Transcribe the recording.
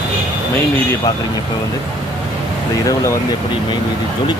Main வீதியை பார்க்குறீங்க இப்போ வந்து இந்த இரவில் வந்து எப்படி மெயின் வீதி ஜொலி.